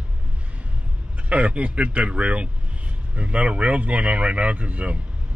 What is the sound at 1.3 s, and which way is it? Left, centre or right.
Speech, right.